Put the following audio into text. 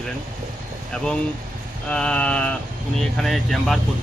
এবং উনি এখানে চেম্বার।